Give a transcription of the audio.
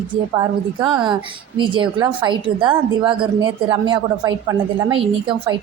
Vijay பார்வதிக்கும் விஜேவுக்கெலாம் fight தான். திவாகர் நேற்று ரம்யா கூட ஃபைட் பண்ணது இல்லாமல் இன்றைக்கும் ஃபைட்.